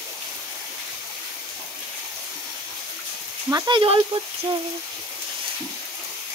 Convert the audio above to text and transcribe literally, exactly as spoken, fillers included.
মাথায় জল পড়ছে।